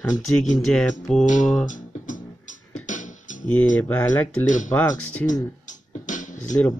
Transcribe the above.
I'm digging that, boy. Yeah, but I like the little box too. This little